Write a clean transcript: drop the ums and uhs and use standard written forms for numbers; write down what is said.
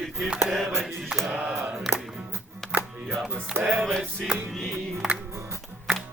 Звідки в тебе ті чари, я без тебе всі дні.